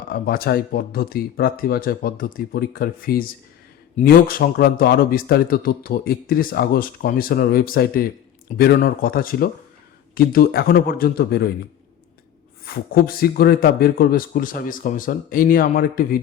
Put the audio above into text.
বাছাই পদ্ধতি, প্রার্থী বাছাই পদ্ধতি, পরীক্ষার ফিজ, নিয়োগ সংক্রান্ত আরও বিস্তারিত তথ্য 31 আগস্ট কমিশনের ওয়েবসাইটে বেরোনোর কথা ছিল, কিন্তু এখনও পর্যন্ত বেরোয়নি। খুব শীঘ্রই তা বের করবে school service commission. এই নিয়ে আমার একটি ভিডিও।